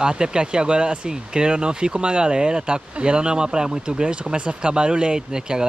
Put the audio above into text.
Até porque aqui agora, assim, querendo ou não, fica uma galera, tá? E ela não é uma praia muito grande, então começa a ficar barulhento, né? Que a galera